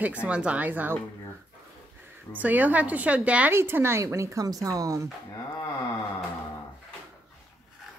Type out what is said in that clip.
Take someone's eyes out. So you'll have to show Daddy tonight when he comes home. Yeah.